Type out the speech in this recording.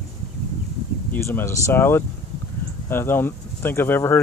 Use them as a salad. I don't think I've ever heard